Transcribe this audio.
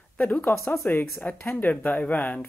The Duke of Sussex attended the event.